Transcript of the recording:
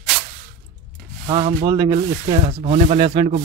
हाँ हम बोल देंगे इसके होने वाले हस्बैंड को।